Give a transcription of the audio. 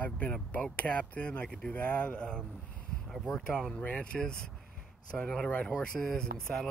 I've been a boat captain. I could do that. I've worked on ranches, so I know how to ride horses and saddle.